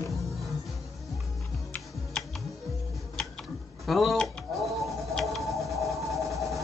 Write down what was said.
Hello?